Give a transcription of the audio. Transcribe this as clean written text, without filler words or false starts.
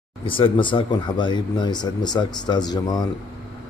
يسعد مساكم حبايبنا، يسعد مساك أستاذ جمال.